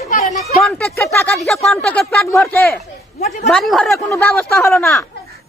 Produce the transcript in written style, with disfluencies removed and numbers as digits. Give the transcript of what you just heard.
কন্ট্রাক্টের টাকা দিচ্ছে, কন্ট্রাক্টের পেট ভরছে, বাড়ি ঘরের কোনো ব্যবস্থা হলো না।